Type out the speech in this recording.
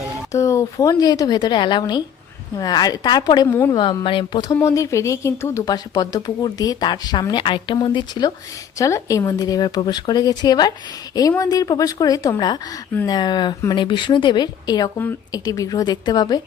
তো ফোন যেহেতু ভেতরে অ্যালাউ নেই। আর তারপরে মানে প্রথম মন্দির পেরিয়ে কিন্তু দুপাশে পদ্মপুকুর দিয়ে তার সামনে আরেকটা মন্দির ছিল। চলো এই মন্দিরে এবার প্রবেশ করে গেছি। এবার এই মন্দির প্রবেশ করে তোমরা মানে বিষ্ণুদেবের এরকম একটি বিগ্রহ দেখতে পাবে।